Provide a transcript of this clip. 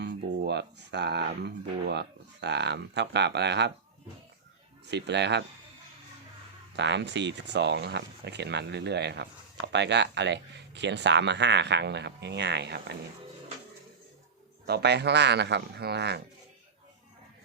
บวก3บวก3เท่ากับอะไรครับ10อะไรครับ3 4 12ครับก็เขียนมาเรื่อยๆนะครับ ต่อไปก็อะไรเขียน3มา5ครั้งนะครับ ง่ายๆครับ อันนี้ ต่อไปข้างล่างนะครับ ข้างล่าง